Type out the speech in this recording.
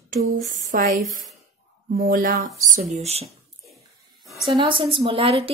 25 molar solution. So now since molarity